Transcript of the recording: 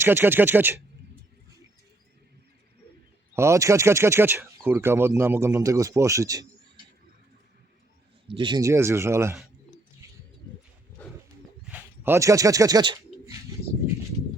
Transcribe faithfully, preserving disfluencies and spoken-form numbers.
Chodź, chodź, chodź, chodź. Chodź, chodź, chodź, chodź, chodź. Kurka modna, mogą tam tego spłoszyć. dziesięć jest już, ale... Chodź, chodź, chodź, chodź, chodź.